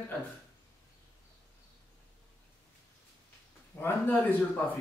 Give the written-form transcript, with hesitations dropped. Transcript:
ألف. وعندنا résultat.